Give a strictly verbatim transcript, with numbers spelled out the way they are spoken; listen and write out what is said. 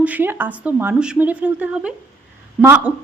অংশে আস্ত মানুষ মেরে ফেলতে হবে। মা।